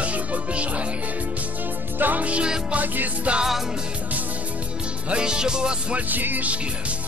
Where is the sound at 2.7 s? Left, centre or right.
Right.